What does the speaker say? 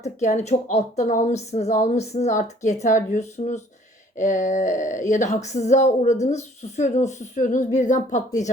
Yani çok alttan almışsınız, almışsınız, artık yeter diyorsunuz. Ya da haksızlığa uğradınız, susuyordunuz, susuyordunuz, birden patlayacak.